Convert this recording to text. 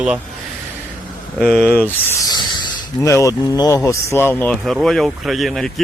Не одного славного героя України, які